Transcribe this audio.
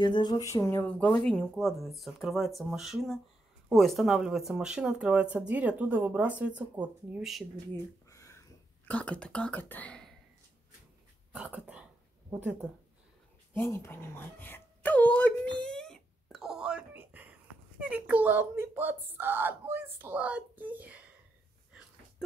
Я даже вообще, у меня в голове не укладывается. Открывается машина. Ой, останавливается машина, открывается дверь, оттуда выбрасывается кот. Я вообще дурею. Как это? Как это? Как это? Вот это. Я не понимаю. Томми! Томми! Рекламный пацан мой сладкий.